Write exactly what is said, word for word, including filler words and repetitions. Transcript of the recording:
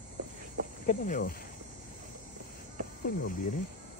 Kan nyo. Punyo bini.